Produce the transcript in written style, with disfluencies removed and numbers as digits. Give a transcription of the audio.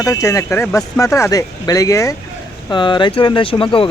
ಮಾತ್ರ ಚೇಂಜ್ ಆಗ್ತಾರೆ, ಬಸ್ ಮಾತ್ರ ಅದೇ. ಬೆಳಗ್ಗೆ ರಾಯಚೂರಿಂದ ಶಿವಮೊಗ್ಗ ಹೋಗುತ್ತೆ.